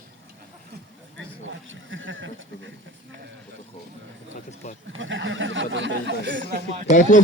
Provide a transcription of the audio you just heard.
Хай.